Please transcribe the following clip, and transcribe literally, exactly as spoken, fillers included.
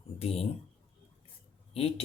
Been eating.